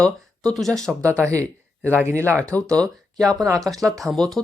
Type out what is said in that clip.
तो तुझ्या शब्दात आहे. रागिणीला आठवतं की आपण आकाशला थांबवत.